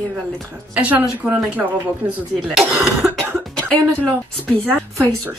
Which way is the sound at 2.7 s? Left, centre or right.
Centre.